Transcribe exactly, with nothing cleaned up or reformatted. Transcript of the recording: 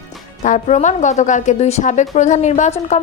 তার প্রমাণ গতকালকে দুই সাবেক প্রধান নির্বাচন।